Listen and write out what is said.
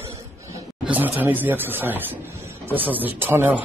It's not an easy exercise. This is the tunnel.